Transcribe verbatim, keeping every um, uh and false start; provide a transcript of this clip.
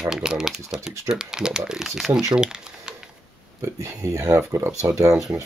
I haven't got an anti-static strip, not that it's essential, but you have got it upside down. It's going to